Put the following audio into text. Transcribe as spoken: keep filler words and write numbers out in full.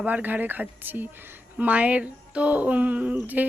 বাবার ঘাড়ে খাচ্ছি। মায়ের তো যে।